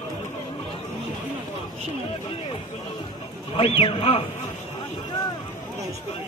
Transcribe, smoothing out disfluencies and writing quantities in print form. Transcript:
Aýtana.